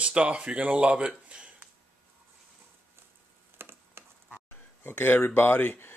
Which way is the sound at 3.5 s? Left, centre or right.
Right.